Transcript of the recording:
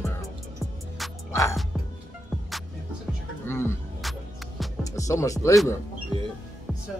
Man. Wow. There's so much flavor. Yeah.